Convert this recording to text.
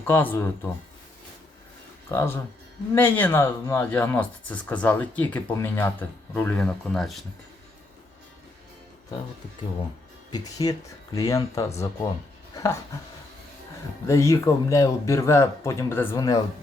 Показую то. Каже, мені на діагностиці сказали тільки поміняти рульові наконечники. Та отакий во. Підхід клієнта — закон. Ха. Де їхав, мене обірве, потім буде дзвонив.